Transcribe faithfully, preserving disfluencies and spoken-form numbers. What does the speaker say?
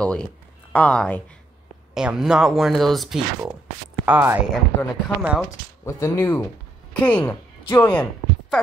I am not one of those people. I am gonna come out with the new King Julien.